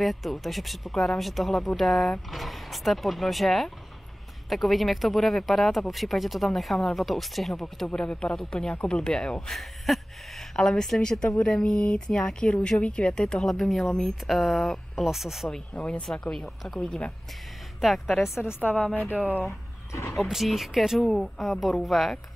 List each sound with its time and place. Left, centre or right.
0.0 s speech: centre
7.8 s speech: centre
9.9 s speech: centre
13.5 s speech: centre
15.7 s speech: left
16.1 s speech: centre
17.7 s speech: centre
18.6 s speech: left
19.1 s speech: right
19.4 s speech: left
20.2 s speech: centre